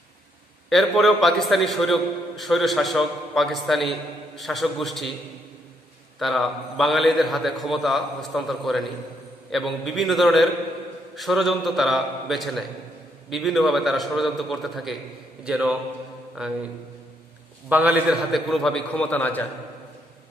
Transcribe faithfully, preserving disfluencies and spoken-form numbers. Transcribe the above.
এরপরেও পাকিস্তানি স্বৈর স্বৈর শাসক, পাকিস্তানি শাসক গোষ্ঠী তারা বাঙালিদের হাতে ক্ষমতা হস্তান্তর করেনি এবং বিভিন্ন ধরনের ষড়যন্ত্র তারা বেছে নেয়। বিভিন্নভাবে তারা ষড়যন্ত্র করতে থাকে যেন বাঙালিদের হাতে কোনোভাবেই ক্ষমতা না যায়।